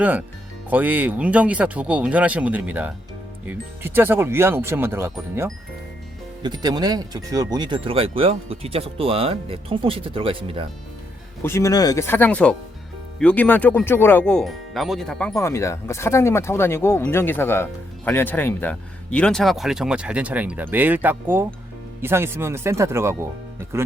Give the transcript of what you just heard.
거의 운전기사 두고 운전하시는 분들입니다. 뒷좌석을 위한 옵션만 들어갔거든요. 이렇기 때문에 저 듀얼 모니터 들어가 있고요. 그 뒷좌석 또한 통풍 시트 들어가 있습니다. 보시면은 여기 사장석 여기만 조금 쪼그라고 나머지 다 빵빵합니다. 그러니까 사장님만 타고 다니고 운전기사가 관리한 차량입니다. 이런 차가 관리 정말 잘 된 차량입니다. 매일 닦고 이상 있으면 센터 들어가고 그런.